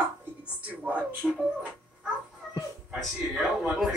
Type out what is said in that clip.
He's too much. I see a yellow one.